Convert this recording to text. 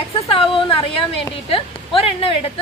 Success ആവുമോ എന്ന് അറിയാൻ വേണ്ടിയിട്ട് ഒരെണ്ണം എടുത്ത്.